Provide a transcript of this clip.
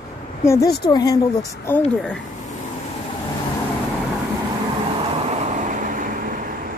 Yeah, this door handle looks older.